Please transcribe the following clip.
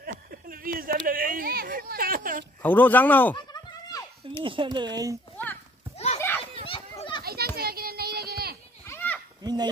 ꯍꯧꯔꯣ, ꯖꯥꯡꯅ ꯍꯧ꯫